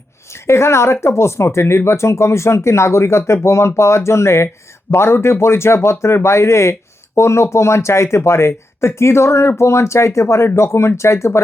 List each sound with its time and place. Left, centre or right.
0.3 s a woman's voice: left